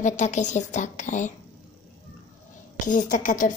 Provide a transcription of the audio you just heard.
Aspetta che si stacca, eh. Che si è staccato il